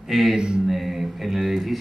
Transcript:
En el edificio.